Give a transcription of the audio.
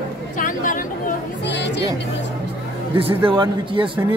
চাঁদ বানানটা। This is the one which he has finished.